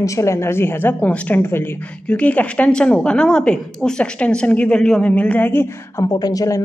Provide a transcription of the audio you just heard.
Energy has a constant value, क्योंकि एक extension होगा ना वहाँ पे, उस एक्सटेंशन की वैल्यू हमें मिल जाएगी, हम पोटेंशियल।